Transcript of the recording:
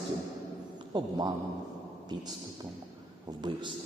Обманом, підступом, вбивством.